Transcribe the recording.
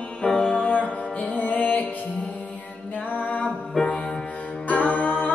More, it cannot wait.